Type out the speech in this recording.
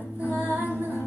Ладно.